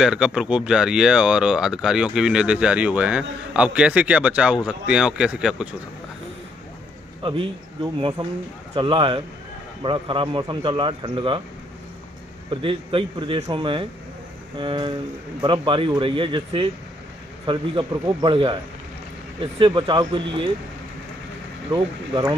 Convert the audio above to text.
लहर का प्रकोप जारी है और अधिकारियों के भी निर्देश जारी हो गए हैं। अब कैसे क्या बचाव हो सकते हैं और कैसे क्या कुछ हो सकता है? अभी जो मौसम चल रहा है, बड़ा ख़राब मौसम चल रहा है ठंड का। कई प्रदेशों में बर्फ़बारी हो रही है, जिससे सर्दी का प्रकोप बढ़ गया है। इससे बचाव के लिए लोग घरों।